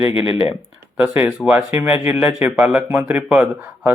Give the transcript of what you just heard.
गेलेले आहे. तसेच वाशिम या जिल्ह्याचे पालकमंत्रीपद.